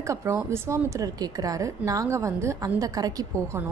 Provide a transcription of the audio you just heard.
அதுக்கப்புறம் விஸ்வாமித்திரர் கேட்குறாரு, நாங்கள் வந்து அந்த கரைக்கு போகணும்.